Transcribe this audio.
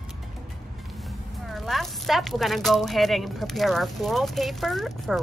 For our last step, we're gonna go ahead and prepare our floral paper for